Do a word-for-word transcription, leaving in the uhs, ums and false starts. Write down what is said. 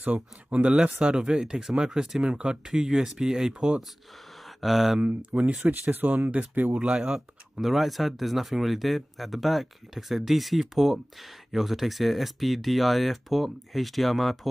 So on the left side of it, it takes a micro S D memory card, two U S B A ports. Um, when you switch this on, this bit will light up. On the right side, there's nothing really there. At the back, it takes a D C port. It also takes a S P D I F port, H D M I port.